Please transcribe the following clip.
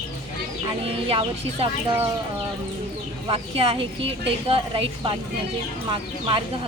आणि यावर्षीचं आपलं वाक्य आहे की take a right path, म्हणजे मार्ग.